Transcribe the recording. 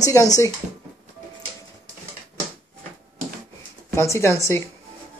Fancy Dancy. Fancy Dancy.